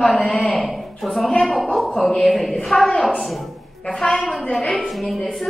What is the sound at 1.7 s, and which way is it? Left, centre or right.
Speech, centre.